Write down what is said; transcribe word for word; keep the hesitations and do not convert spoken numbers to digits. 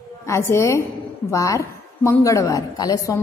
આજે વાર મંગળવાર, કાલે સોમવાર.